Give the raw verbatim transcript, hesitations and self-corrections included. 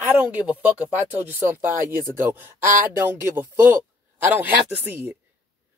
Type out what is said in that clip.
I don't give a fuck if I told you something five years ago. I don't give a fuck. I don't have to see it.